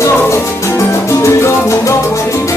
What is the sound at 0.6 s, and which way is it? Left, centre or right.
Music, left.